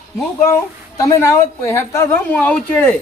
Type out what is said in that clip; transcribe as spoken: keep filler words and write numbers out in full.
હું કહું, તમે ના હોત હેડતા છો, હું આવું ચેડે.